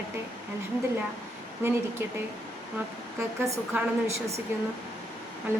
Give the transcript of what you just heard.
അൽഹംദുലില്ലാ, ഇങ്ങനെ ഇരിക്കട്ടെ. നിങ്ങൾക്കൊക്കെ സുഖമാണെന്ന് വിശ്വസിക്കുന്നു.